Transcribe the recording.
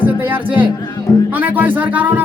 તૈયાર છે. અમે કોઈ સરકારોના.